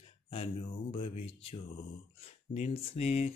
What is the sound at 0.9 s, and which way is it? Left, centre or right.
Mantra, centre.